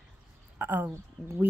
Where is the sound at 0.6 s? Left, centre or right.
Right.